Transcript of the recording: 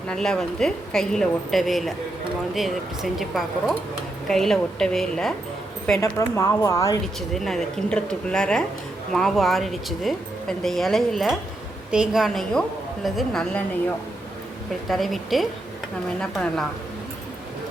நல்லா வந்து கையில் ஒட்டவே இல்லை. நம்ம வந்து இதை இப்படி செஞ்சு பார்க்குறோம், கையில் ஒட்டவே இல்லை. இப்போ என்ன பண்ணுறோம், மாவு ஆறிடுச்சுது. நான் இதை கிண்டுறதுக்குள்ளார மாவு ஆறிடுச்சுது. இப்போ இந்த இலையில தேங்காய் எண்ணெயோ அல்லது நல்லெண்ணெயோ இப்படி தடவிட்டு நம்ம என்ன பண்ணலாம்?